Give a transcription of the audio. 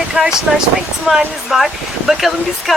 Karşılaşma ihtimaliniz var. Bakalım biz